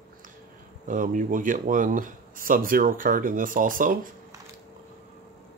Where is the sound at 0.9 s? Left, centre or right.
Right.